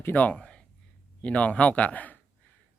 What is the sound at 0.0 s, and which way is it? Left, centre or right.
Speech, left.